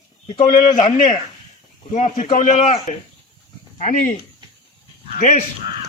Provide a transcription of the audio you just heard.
पिकवलेलं धान्य किंवा पिकवलेला आणि देश.